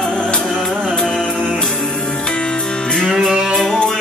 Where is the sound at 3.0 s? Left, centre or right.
Centre.